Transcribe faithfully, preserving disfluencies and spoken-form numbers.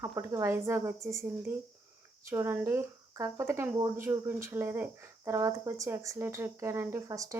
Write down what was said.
అప్పటికి వైజాగ్ వచ్చేసింది చూడండి. కాకపోతే నేను బోర్డు చూపించలేదే. తర్వాతకు వచ్చి ఎక్సలేటర్ ఎక్కానండి ఫస్ట్.